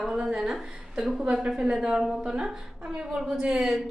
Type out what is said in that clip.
বলা যায় না, তবে খুব একটা ফেলে দেওয়ার মতো না। আমি বলবো যে।